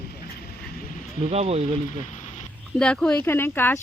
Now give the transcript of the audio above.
ঢুকাবো ওই গলিতে। দেখো এখানে কাশ।